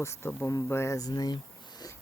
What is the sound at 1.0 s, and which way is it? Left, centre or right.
Speech, left.